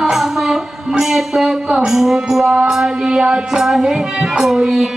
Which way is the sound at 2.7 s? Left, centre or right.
Centre.